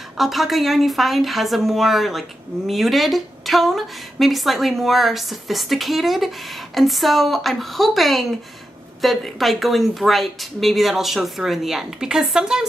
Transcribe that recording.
Alpaca yarn you find has a more like muted tone, maybe slightly more sophisticated. And so I'm hoping that by going bright, maybe that'll show through in the end, because sometimes